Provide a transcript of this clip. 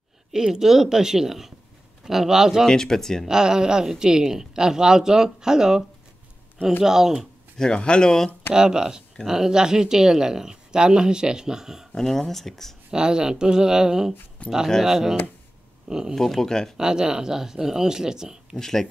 Ich, du, spazieren. Das war so. Wir gehen spazieren. Das Frau so, hallo. Und so Augen. Ich sage auch hallo. Ja, was. Genau. Und das ist die leider. Da mache ich Sex machen. Und dann machen wir Sex. Da ist ein Busen greifen, Basen greifen. Popo greifen. Ja, genau, das und Schlecken. Und schlecken.